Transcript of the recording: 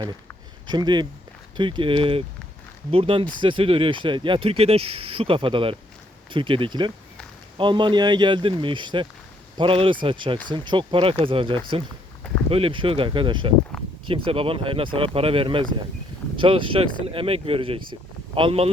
Şimdi buradan size söylüyor ya işte ya Türkiye'den şu kafadalar Türkiye'dekiler. Almanya'ya geldin mi işte paraları satacaksın, çok para kazanacaksın. Öyle bir şey yok arkadaşlar. Kimse babanın hayrına sana para vermez yani. Çalışacaksın, emek vereceksin. Almanlar